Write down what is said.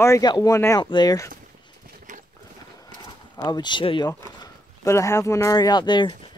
I already got one out there. I would show y'all. But I have one already out there.